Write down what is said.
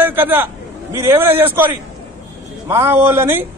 కదా, మీరు ఏమైనా చేసుకోరి, మా వాళ్ళని.